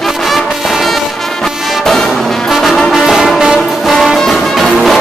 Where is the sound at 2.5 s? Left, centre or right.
Centre.